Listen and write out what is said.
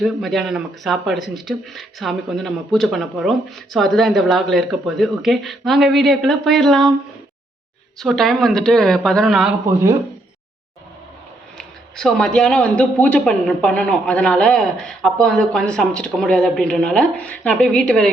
மத்தியானம் நமக்கு சாப்பாடு செஞ்சுட்டு சாமிக்கு வந்து நம்ம பூஜை பண்ண போகிறோம். ஸோ அதுதான் இந்த விலாகில் இருக்க போகுது. ஓகே, வாங்க வீடியோக்குள்ளே போயிடலாம். ஸோ டைம் வந்துட்டு 11 ஆக போகுது. ஸோ மத்தியானம் வந்து பூஜை பண்ணணும். அதனால் அப்போ வந்து உட்காந்து சமைச்சிட்டு இருக்க முடியாது அப்படின்றனால நான் அப்படியே வீட்டு வேலை.